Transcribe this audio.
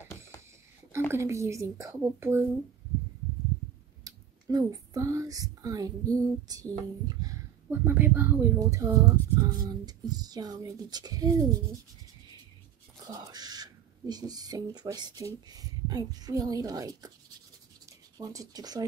I'm gonna be using cobalt blue. No, first I need to wet my paper with water and yeah, ready to go. Gosh, this is so interesting. I really wanted to try.